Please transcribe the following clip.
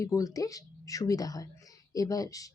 গলতে সুবিধা হয়। এবার।